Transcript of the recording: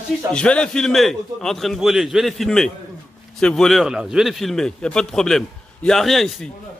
Je vais les filmer en train de voler. Je vais les filmer. Ces voleurs-là. Je vais les filmer. Il n'y a pas de problème. Il n'y a rien ici.